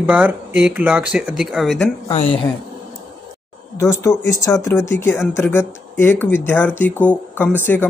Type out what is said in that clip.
बार 1 लाख से अधिक आवेदन आए हैं। दोस्तों, इस छात्रवृत्ति के अंतर्गत एक विद्यार्थी को कम से कम